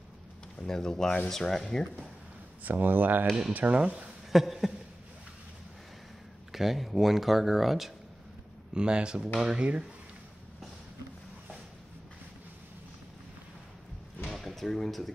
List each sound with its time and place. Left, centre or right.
0.7 s speech: centre
2.6 s speech: right
3.8 s speech: right
4.3 s speech: centre
6.5 s speech: centre
8.7 s speech: centre
14.3 s basketball bounce: centre